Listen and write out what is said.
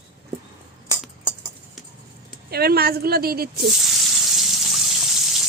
এবার মাছগুলো দিয়ে দিচ্ছি।